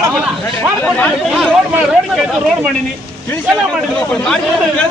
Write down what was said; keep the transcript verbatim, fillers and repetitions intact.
ಮಾಡ್ಕೊಡ್ತೀನಿ. ರೋಡ್ ಮಾಡಿ, road ಕೇಳ್ತು, road ಮಾಡೀನಿ, ಎಲ್ಲ ಮಾಡೀನಿ.